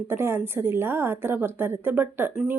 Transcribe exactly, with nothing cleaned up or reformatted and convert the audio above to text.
ಅಂತಲೇ ಅನ್ಸೋದಿಲ್ಲ, ಆ ಥರ ಬರ್ತಾ ಇರುತ್ತೆ. ಬಟ್ ನೀವು.